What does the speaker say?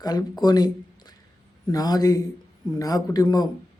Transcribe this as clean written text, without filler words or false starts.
కలుపుకొని నాది నా కుటుంబం.